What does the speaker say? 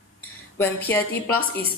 When PID plus is